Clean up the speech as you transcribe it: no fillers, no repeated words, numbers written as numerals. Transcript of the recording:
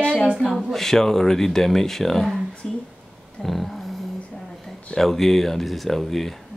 Shell already damaged. See? The algae are attached. Algae, this is algae.